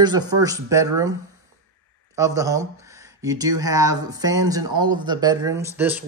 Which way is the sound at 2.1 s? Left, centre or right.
Centre.